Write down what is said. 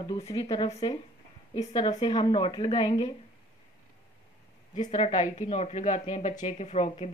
दूसरी तरफ से इस तरफ से हम नॉट लगाएंगे, जिस तरह टाई की नॉट लगाते हैं बच्चे के फ्रॉक के।